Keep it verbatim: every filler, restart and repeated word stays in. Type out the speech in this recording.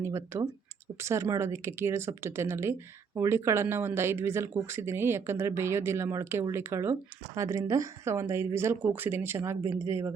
ಇವತ್ತು ಉಪ್ಸಾರು ಮಾಡೋದಕ್ಕೆ ಕೀರೆ ಸೊಪ್ಪು ಜೊತೆಯಲ್ಲಿ ಹುರುಳಿಕಾಳನ್ನು ಒಂದು ಐದು ವಿಸಲ್ ಕೂಗ್ಸಿದ್ದೀನಿ, ಯಾಕಂದರೆ ಬೇಯೋದಿಲ್ಲ ಮೊಳಕೆ ಹುರುಳಿಕಾಳು, ಆದ್ದರಿಂದ ಒಂದು ಐದು ವಿಸಲ್ ಕೂಗ್ಸಿದ್ದೀನಿ. ಚೆನ್ನಾಗಿ ಬೆಂದಿದೆ ಇವಾಗ.